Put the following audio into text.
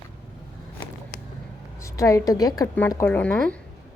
ಸ್ಟ್ರೈಟಿಗೆ cut ಮಾಡ್ಕೊಳ್ಳೋಣ.